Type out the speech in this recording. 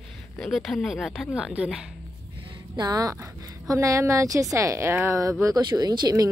Những cái thân này là thắt ngọn rồi này. Đó. Hôm nay em chia sẻ với cô chú anh chị mình.